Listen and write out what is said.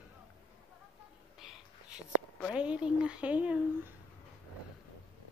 She's braiding her hair.